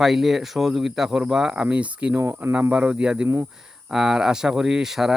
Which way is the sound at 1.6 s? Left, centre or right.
Right.